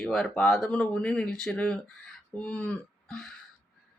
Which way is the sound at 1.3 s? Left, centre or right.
Centre.